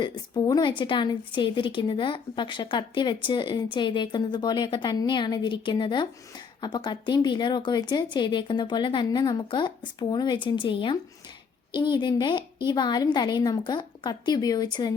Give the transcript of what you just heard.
Spoon വെച്ചിട്ടാണ് ഇത് ചെയ്തിരിക്കുന്നത്. പക്ഷെ കത്തി വെച്ച് ചെയ്തേക്കുന്നത് പോലെയൊക്കെ തന്നെയാണ് ഇതിരിക്കുന്നത്. അപ്പോൾ കത്തിയും പീലറും ഒക്കെ വെച്ച് ചെയ്തേക്കുന്ന പോലെ തന്നെ നമുക്ക് സ്പൂൺ വെച്ചും ചെയ്യാം. ഇനി ഇതിന്റെ ഈ വാലും തലയും നമുക്ക് കത്തി ഉപയോഗിച്ച് തന്നെ.